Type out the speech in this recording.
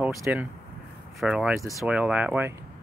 In, fertilize the soil that way.